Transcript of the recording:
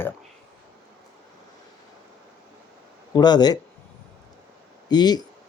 കൂടാതെ ഈ